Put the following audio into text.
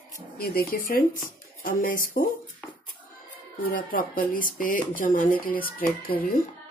ये देखिए फ्रेंड्स, अब मैं इसको पूरा प्रॉपरली इस पे जमाने के लिए स्प्रेड कर रही हूँ।